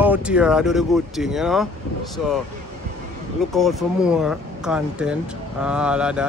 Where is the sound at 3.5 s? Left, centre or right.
Centre.